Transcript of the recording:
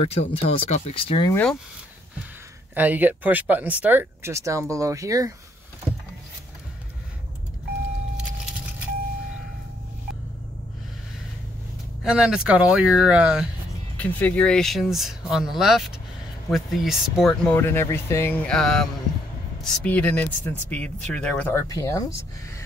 Tilt and telescopic steering wheel. You get push button start just down below here. And then it's got all your configurations on the left with the sport mode and everything, speed and instant speed through there with RPMs.